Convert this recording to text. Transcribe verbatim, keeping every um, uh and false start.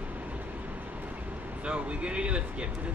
So, are we gonna do a skip to this?